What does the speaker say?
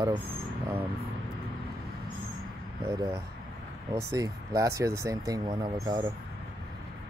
But we'll see. Last year the same thing, one avocado.